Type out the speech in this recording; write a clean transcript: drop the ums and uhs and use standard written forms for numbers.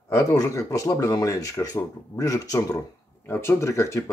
А это уже как прослаблено маленечко, что ближе к центру. А в центре как типа.